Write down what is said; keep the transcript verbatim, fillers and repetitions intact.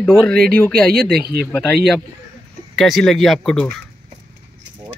Door ready होके आइए, देखिए बताइए आप कैसी लगी आपको डोर।